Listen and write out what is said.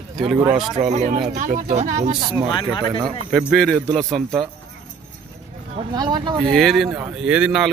తెలుగు రాష్ట్రాల్లోనే అతిపెద్ద bulls market అయిన పెబ్బేరు ఎద్దుల సంత. ఏది నాలుగు.